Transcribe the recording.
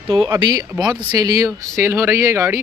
तो अभी बहुत सेल हो रही है गाड़ी।